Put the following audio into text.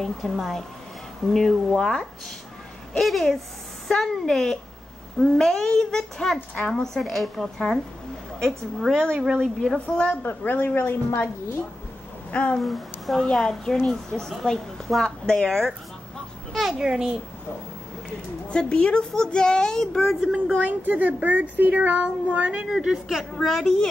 To my new watch. It is Sunday, May the 10th. I almost said April 10th. It's really, really beautiful out, but really, really muggy. So yeah, Journey's just like plopped there. Hi, Journey. It's a beautiful day. Birds have been going to the bird feeder all morning. They're just getting ready.